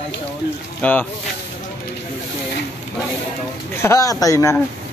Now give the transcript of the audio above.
Oh. Tay na.